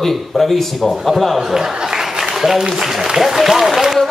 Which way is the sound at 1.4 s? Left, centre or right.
Centre.